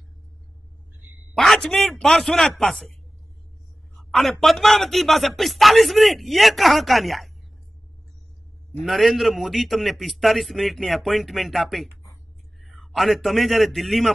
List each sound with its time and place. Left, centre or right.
1.3 s a man's voice: centre
3.9 s a man's voice: centre
8.8 s a man's voice: centre